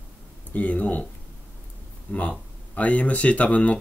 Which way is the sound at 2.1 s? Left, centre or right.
Left.